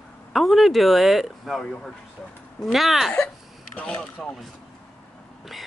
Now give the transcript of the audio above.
I want to do it. No, you'll hurt yourself. Nah. Grown ups only.